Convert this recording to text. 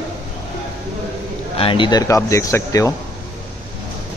And इधर का आप देख सकते हो।